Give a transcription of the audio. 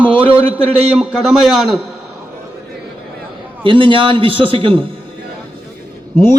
ഓരോരുത്തരുടെയും കടമയാണ് എന്ന് ഞാൻ വിശ്വസിക്കുന്നു.